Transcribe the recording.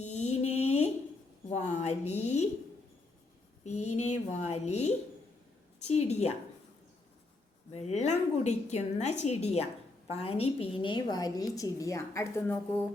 പീനെ Valley, പീനെ Valley ചിടിയ, വെള്ളം കുടിക്കുന്ന ചിടിയ. പാനി പീനെ Valley ചിടിയ. അടുത്ത് നോക്കൂ.